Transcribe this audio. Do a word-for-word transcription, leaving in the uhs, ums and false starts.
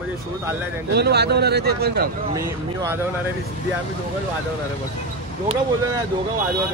Show चाललाय त्यांचा. कोण वाजवणार आहे ते पण सांग. मी मी वाजवणार आहे आणि सिद्धी, आम्ही दोघंच वाजवणार आहे. बघ, दोघं बोललो ना, दोघं वाजवत.